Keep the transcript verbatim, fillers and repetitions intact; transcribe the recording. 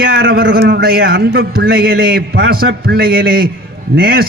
அவர்களுடைய அன்பு பிள்ளைகளே, பாச பிள்ளைகளே, நேச.